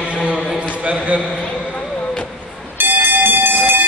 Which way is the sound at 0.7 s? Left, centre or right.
Right.